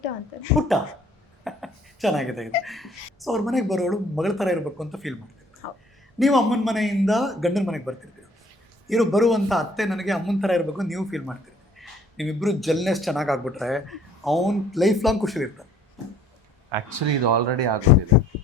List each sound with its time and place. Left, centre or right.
0.7 s speech: centre
5.6 s speech: left
6.1 s speech: centre
16.7 s speech: right